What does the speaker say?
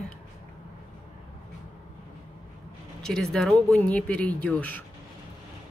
Через дорогу не перейдешь.